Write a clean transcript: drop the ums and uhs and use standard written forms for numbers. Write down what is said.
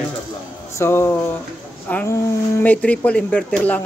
So, ang may triple inverter lang.